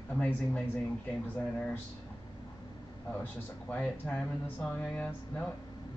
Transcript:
Amazing, amazing game designers. Oh, it's just a quiet time in the song, I guess. No.